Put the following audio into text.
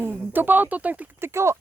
Ito pa, ito, tiko.